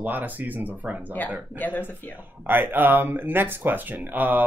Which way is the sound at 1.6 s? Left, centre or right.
Left.